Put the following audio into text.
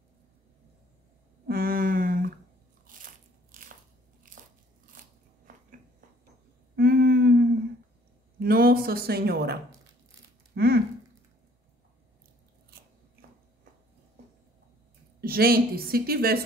Nossa Senhora. Gente, se tivesse